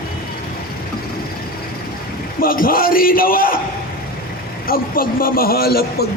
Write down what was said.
Maghari nawa ang pagmamahal at.